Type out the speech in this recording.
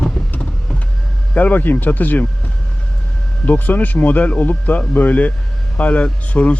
Gel bakayım çatıcığım. 93 model olup da böyle hala sorun.